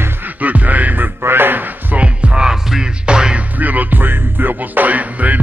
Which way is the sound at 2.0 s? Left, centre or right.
Right.